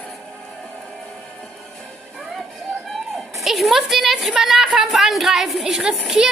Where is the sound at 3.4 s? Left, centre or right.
Centre.